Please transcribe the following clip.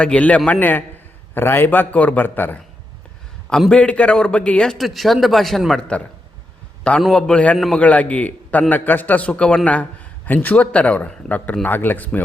ಎಲ್ಲೇ ಮೊನ್ನೆ ರಾಯ್ಬಾಗ್ ಅವ್ರು ಬರ್ತಾರೆ, ಅಂಬೇಡ್ಕರ್ ಅವ್ರ ಬಗ್ಗೆ ಎಷ್ಟು ಚಂದ ಭಾಷಣ ಮಾಡ್ತಾರೆ. ತಾನು ಒಬ್ಬಳು ಹೆಣ್ಣು ಮಗಳಾಗಿ ತನ್ನ ಕಷ್ಟ ಸುಖವನ್ನು ಹಂಚ್ಕೋತಾರೆ ಅವರು ಡಾಕ್ಟರ್ ನಾಗಲಕ್ಷ್ಮಿ.